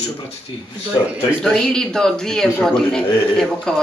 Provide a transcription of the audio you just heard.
Dojili do 2 godine, evo kao.